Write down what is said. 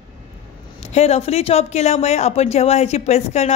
हे रफली चॉप केल्यामुळे आपण जेव्हा ह्याची पेस्ट करणार.